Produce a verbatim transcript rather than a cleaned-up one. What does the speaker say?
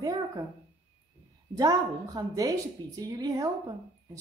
Werken. Daarom gaan deze pieten jullie helpen. En